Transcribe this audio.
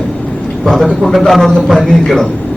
അപ്പൊ അതൊക്കെ കൊണ്ടിട്ടാണ് അതൊക്കെ പനി നിൽക്കണത്.